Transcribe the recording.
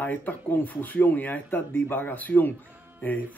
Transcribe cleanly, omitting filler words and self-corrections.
A esta confusión y a esta divagación.